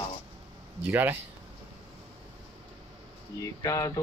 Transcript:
而家咧？而家都。